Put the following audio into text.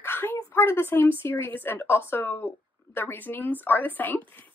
Kind of part of the same series, and also the reasonings are the same.